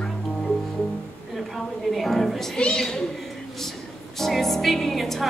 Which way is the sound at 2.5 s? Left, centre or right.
Centre.